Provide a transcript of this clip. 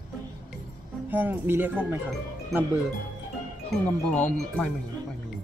ห้องมีเลขห้องไหมคะ number ห้อง number ไม่มีไม่มี。